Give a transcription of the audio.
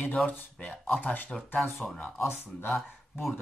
G4 ve at H4'ten sonra aslında burada.